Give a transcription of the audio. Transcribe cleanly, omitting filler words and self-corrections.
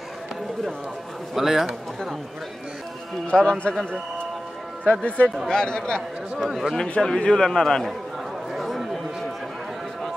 Mallayya sir, 1 second sir. Sir, this side. 2 నిమిషాలు visual అన్నారా అని.